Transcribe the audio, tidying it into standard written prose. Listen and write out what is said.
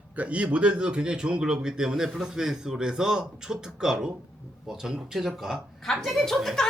그러니까 이 모델도 굉장히 좋은 글러브이기 때문에 플러스 베이스볼에서 초특가로 뭐 전국 최저가. 갑자기 초특가.